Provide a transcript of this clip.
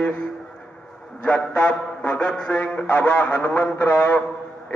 Jagtap Bhagat Singh Aba Hanumantrao.